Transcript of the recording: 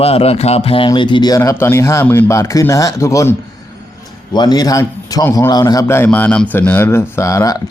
ว่าราคาแพงเลยทีเดียวนะครับ ตอนนี้ 50,000 บาทขึ้นนะฮะทุกคน วันนี้ทางช่องของเรานะครับ ได้มานำเสนอสาระ